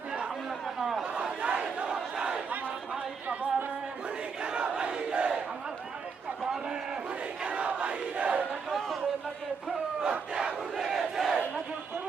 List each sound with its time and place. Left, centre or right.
0.8 s chatter: centre
1.0 s crowd: right
2.1 s battle cry: centre
3.2 s a sound: right
4.4 s battle cry: right
6.4 s a sound: centre
7.4 s battle cry: right
10.0 s crowd: centre
10.8 s battle cry: centre